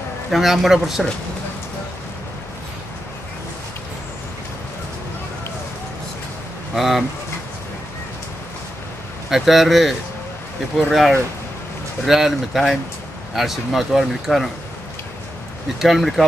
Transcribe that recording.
Yang a mona pwan serep. Atare epwe wor ar ran me time ar sipwe matoal me nikkan, nikkan me nikkan.